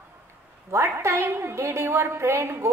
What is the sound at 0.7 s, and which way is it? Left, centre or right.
A woman's voice, right.